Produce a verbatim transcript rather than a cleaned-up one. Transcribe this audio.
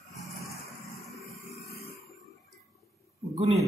गुणिले.